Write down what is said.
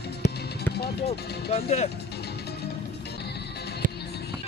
Pardon, bende.